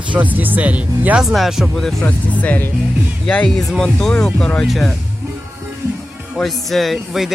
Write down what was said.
В шостій серії. Я знаю, що буде в шостій серії. Я її змонтую, коротше. Ось вийде.